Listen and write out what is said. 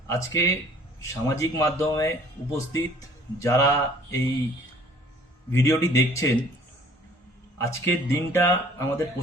আজকে সামাজিক মাধ্যমে উপস্থিত যারা এই ভিডিওটি দেখছেন, আজকের দিনটা আমাদের।